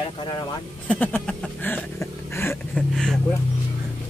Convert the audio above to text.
Ka na naman. Kuya.